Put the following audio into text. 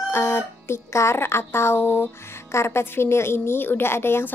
tikar atau karpet vinil ini udah ada yang